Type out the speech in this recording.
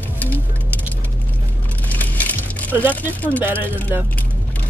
I like this one better than the